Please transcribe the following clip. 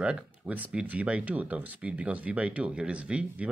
With speed v by 2, the speed becomes v by 2. Here is v, v.